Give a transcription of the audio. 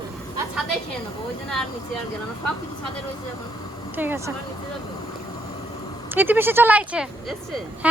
আর ছাদে খেয়ে নেবো, ওই জন্য আর নিচে আর গেলাম না, সব কিছু ছাদে রয়েছে এখন। ঠিক আছে। আবার নিচে যাবো। ইতি পিসি চলে আইছে। এসছে?